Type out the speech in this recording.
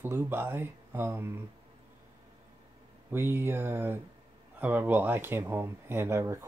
Flew by. I came home and I recorded.